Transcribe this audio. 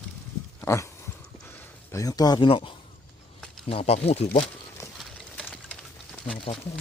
อ่ะ ไปยังต่อพี่น้อง หน้าปากหูถือบ่ หน้าปากหู